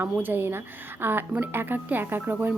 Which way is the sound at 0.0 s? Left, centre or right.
Right.